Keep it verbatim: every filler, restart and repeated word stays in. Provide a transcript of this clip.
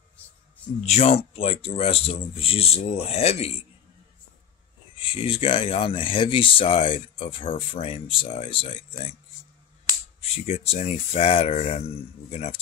jump like the rest of them 'cause she's a little heavy. She's got on the heavy side of her frame size, I think. If she gets any fatter, then we're gonna have to.